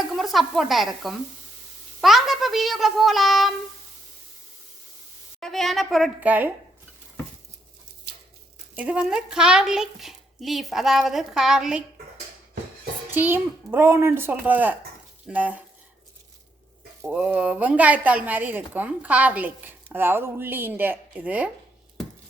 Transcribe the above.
ஒரு சப்போர்ட்டாக இருக்கும். வாங்க இப்போ வீடியோக்குள்ளே போகலாம். தேவையான பொருட்கள். இது வந்து கார்லிக் லீஃப், அதாவது கார்லிக் ஸ்டீம் ப்ரோன்னு சொல்கிறத, இந்த வெங்காயத்தாள் மாதிரி இருக்கும் கார்லிக், அதாவது உள்ளின்ற இது.